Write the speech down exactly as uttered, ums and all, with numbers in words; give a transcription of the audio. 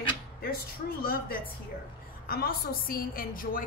There's true love that's here. I'm also seeing enjoy.